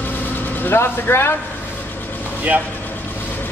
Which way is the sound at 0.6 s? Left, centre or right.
Left.